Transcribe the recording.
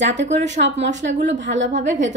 যাতে করে সব মশলাগুলো ভালোভাবে ভেতর